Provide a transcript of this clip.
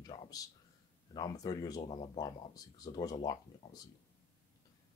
Jobs. And I'm 30 years old and I'm a bum, obviously, because the doors are locking me, obviously.